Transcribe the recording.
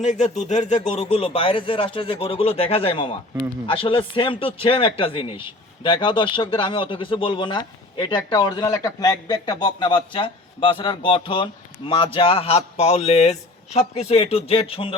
যে দুধের যে গরুগুলো বাইরে যে রাষ্ট্রের যে গরুগুলো দেখা যায় মামা, আসলে same to same একটা জিনিস। দেখাও দর্শকদের, আমি অত কিছু বলবো না। এটা একটা অরিজিনাল একটা ফ্ল্যাগ একটা বকনা বাচ্চা, বাচ্চাটার গঠন, মাজা, হাত পাও, লেজ সবকিছু A to Z সুন্দর।